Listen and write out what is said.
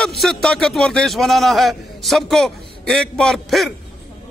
सबसे ताकतवर देश बनाना है। सबको एक बार फिर।